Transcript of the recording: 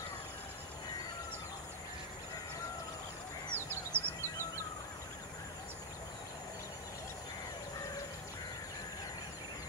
(no speech)